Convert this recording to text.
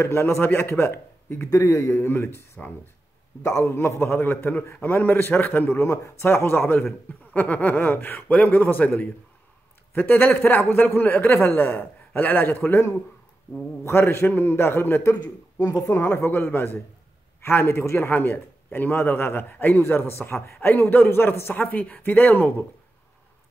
لأن أصابع كبار يقدر يملج دع النفضه هذاك للتنور، اما نمرش هرخ تنور لما صيحوا صاحب الفن. واليوم قضوا في الصيدلية. فتيت الاقتراح قلت لكم اغرف العلاجات كلهن وخرشن من داخل من الترج وانفضنها هناك فوق المازه حامية يخرجين حاميات. يعني ماذا الغاغه؟ أين وزارة الصحة؟ أين دور وزارة الصحة في ذا الموضوع؟